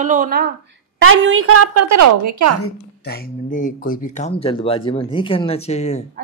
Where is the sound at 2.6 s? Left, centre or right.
Left.